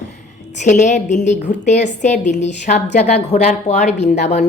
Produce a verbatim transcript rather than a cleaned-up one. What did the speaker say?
ছেলে দিল্লি ঘুরতে এসছে, দিল্লির সব জায়গা ঘোরার পর বৃন্দাবন।